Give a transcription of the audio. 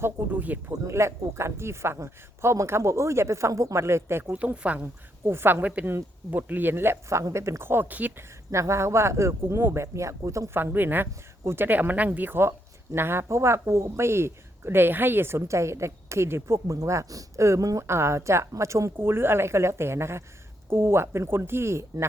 เพราะกูดูเหตุผลและกูการที่ฟังเพราะบางครั้งบอกเอออย่าไปฟังพวกมันเลย แต่กูต้องฟัง กูฟังไว้เป็นบทเรียนและฟังไว้เป็นข้อคิดนะคะว่าเออกูโง่แบบเนี้ยกูต้องฟังด้วยนะ กูจะได้เอามานั่งวิเคราะห์นะคะเพราะว่ากูไม่ได้ให้สนใจในเครดิตพวกมึงว่า เออมึงจะมาชมกูหรืออะไรก็แล้วแต่นะคะ กูอ่ะเป็นคนที่นะ